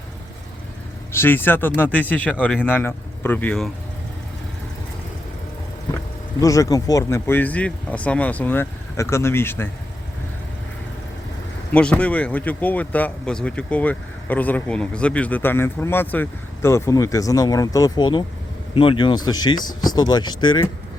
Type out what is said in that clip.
61 тисяча оригінального пробігу. Дуже комфортний по їзді, а саме основне економічний. Можливий готівковий та безготівковий розрахунок. За більш детальною інформацією телефонуйте за номером телефону 096 124.